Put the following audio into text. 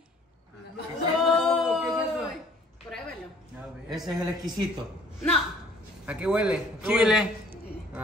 No, ¿qué es eso? Pruébelo. Ese es el exquisito. No. ¿A qué huele? Chile.